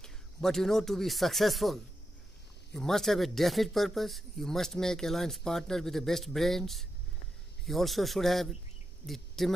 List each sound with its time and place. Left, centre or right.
0.0 s speech: centre